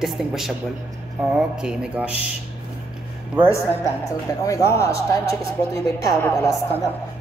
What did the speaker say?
Distinguishable. Okay, my gosh. Where's my pencil pen? Oh my gosh, time check is brought to you by Powdered Alaska Milk.